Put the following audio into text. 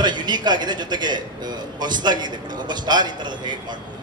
Unique ಆಗಿದೆ, ಜೊತೆಗೆ ಹೊಸದಾಗಿದೆ ಕೂಡ. ಒಬ್ಬ ಸ್ಟಾರ್ ಈ ತರದ ಹೇಗೆ ಮಾಡ್ಬೋದು?